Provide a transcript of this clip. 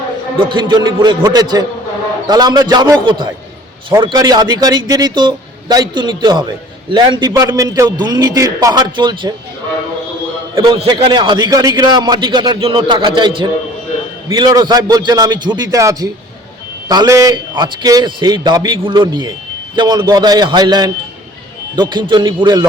দক্ষিণ চণ্ডীপুরে ঘটেছে। তাহলে আমরা যাব কোথায়? সরকারি আধিকারিকদেরই তো দায়িত্ব নিতে হবে। ল্যান্ড ডিপার্টমেন্টেও দুর্নীতির পাহাড় চলছে এবং সেখানে আধিকারিকরা মাটি কাটার জন্য টাকা চাইছেন। বিএলআরও সাহেব বলছেন আমি ছুটিতে আছি। তাহলে আজকে সেই দাবিগুলো নিয়ে, যেমন গদাই হাইল্যান্ড, দক্ষিণ চণ্ডীপুরের।